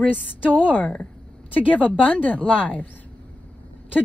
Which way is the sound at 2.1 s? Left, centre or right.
Left.